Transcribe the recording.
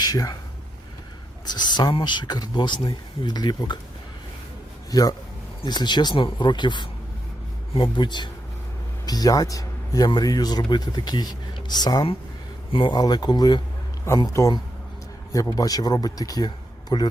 Ще. Це сама шикардосний відліпок. Я, якщо чесно, років, мабуть, 5 я мрію зробити такий сам. Ну, але коли Антон, я побачив, робить такі.